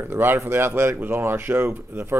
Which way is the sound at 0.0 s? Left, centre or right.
Right.